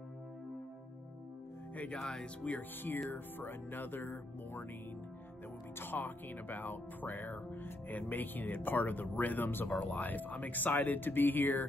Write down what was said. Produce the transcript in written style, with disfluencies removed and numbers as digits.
Hey guys, we are here for another morning that we'll be talking about prayer and making it part of the rhythms of our life. I'm excited to be here.